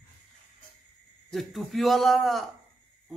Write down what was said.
যে টুপিওয়ালা।